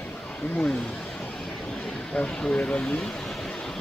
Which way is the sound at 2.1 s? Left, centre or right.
Centre.